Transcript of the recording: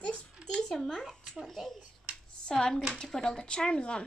These are mats. What these? So I'm going to put all the charms on.